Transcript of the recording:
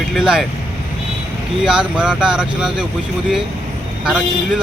भेटलेलं आहे की आज मराठा आरक्षणाच्या ओबीसीमध्ये आरक्षण दिलेलं.